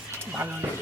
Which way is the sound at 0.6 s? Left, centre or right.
Right.